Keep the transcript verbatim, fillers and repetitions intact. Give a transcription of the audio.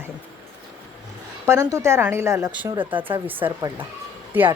आहे. परंतु त्या राणीला लक्ष्मीव्रताचा विसर पडला. ती.